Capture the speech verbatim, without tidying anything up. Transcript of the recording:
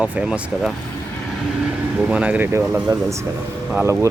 Famous కదా, భూమా నాగిరెడ్డి వాళ్ళందరూ తెలుసు కదా, వాళ్ళ ఊరు.